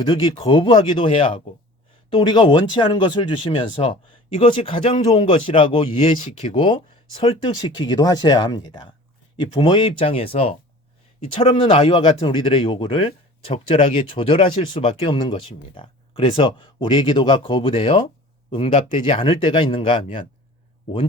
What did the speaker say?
부득이 거부하기도 해야 하고 또 우리가 원치 않은 것을 주시면서 이것이 가장 좋은 것이라고 이해시키고 설득시키기도 하셔야 합니다. 이 부모의 입장에서 이 철없는 아이와 같은 우리들의 요구를 적절하게 조절하실 수밖에 없는 것입니다. 그래서 우리의 기도가 거부되어 응답되지 않을 때가 있는가 하면